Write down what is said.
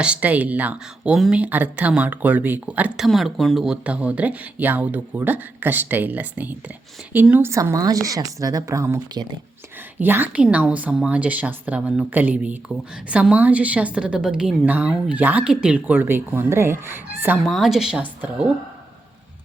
ಕಷ್ಟ ಇಲ್ಲ. ಒಮ್ಮೆ ಅರ್ಥ ಮಾಡಿಕೊಳ್ಬೇಕು. ಅರ್ಥ ಮಾಡಿಕೊಂಡು ಓದ್ತಾ ಹೋದರೆ ಯಾವುದು ಕೂಡ ಕಷ್ಟ ಇಲ್ಲ ಸ್ನೇಹಿತರೆ. ಇನ್ನು ಸಮಾಜಶಾಸ್ತ್ರದ ಪ್ರಾಮುಖ್ಯತೆ. ಯಾಕೆ ನಾವು ಸಮಾಜಶಾಸ್ತ್ರವನ್ನು ಕಲಿಬೇಕು, ಸಮಾಜಶಾಸ್ತ್ರದ ಬಗ್ಗೆ ನಾವು ಯಾಕೆ ತಿಳ್ಕೊಳ್ಬೇಕು ಅಂದರೆ, ಸಮಾಜಶಾಸ್ತ್ರವು.